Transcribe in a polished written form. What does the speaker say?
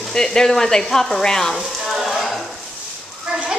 They're the ones they pop around. Her head.